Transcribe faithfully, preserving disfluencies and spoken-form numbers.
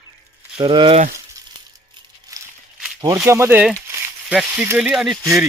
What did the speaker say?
तर अं, थोडक्यामध्ये प्रॅक्टिकली आणि थेरी.